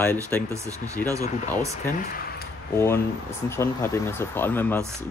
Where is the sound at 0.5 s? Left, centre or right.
Centre.